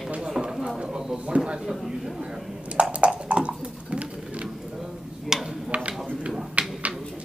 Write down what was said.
But once I start to use it, I have to use it.